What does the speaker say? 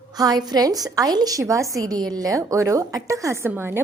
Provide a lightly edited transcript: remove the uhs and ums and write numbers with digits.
hi friends, Ayali Siva சீரியலில் ஒரு அட்டகாசமான